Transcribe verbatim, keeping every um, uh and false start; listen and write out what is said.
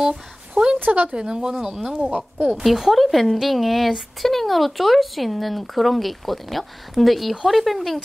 포인트가 되는 거는 없는 것 같고 이 허리 밴딩에 스트링으로 조일 수 있는 그런 게 있거든요. 근데 이 허리 밴딩